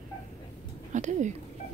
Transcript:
I do.